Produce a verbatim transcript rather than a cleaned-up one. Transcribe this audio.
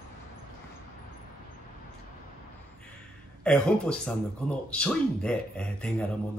えー、本法師さんのこの書院で、えー、天下のもの。